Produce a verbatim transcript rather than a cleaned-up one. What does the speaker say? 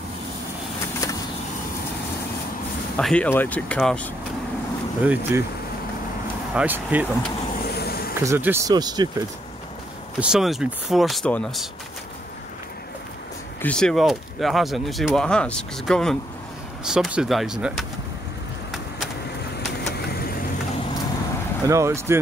I hate electric cars. I really do. I actually hate them because they're just so stupid. There's something that's been forced on us. Because you say, well, it hasn't. You say, well, it has, because the government subsidising it. And all it's doing